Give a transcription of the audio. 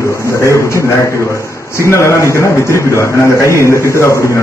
இந்த கையை பிடிச்சி இந்த ஆக்டிவ் சிக்னல் எல்லாம் நிற்கணும், இப்படி திருப்பிடுவேன். ஏன்னா அந்த கையை இந்த கிட்டக்கா பிடிக்கணும்.